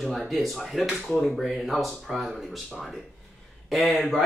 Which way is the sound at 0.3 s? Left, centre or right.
Centre.